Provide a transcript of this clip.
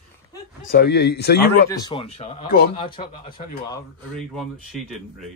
So yeah, so you I read this one, shall I? Go on. I tell you what, I'll read one that she didn't read.